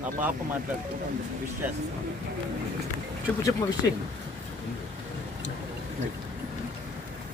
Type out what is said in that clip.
ఆ పాప మాట్లాడుతూ విష్ చేస్తాను. చెప్పు చెప్పు, విష్.